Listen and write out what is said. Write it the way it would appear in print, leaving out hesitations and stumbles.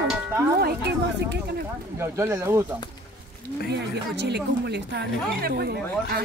No, es que no sé qué. Que no... Yo le gusta. Mira el viejo Chele cómo le está dando con todo.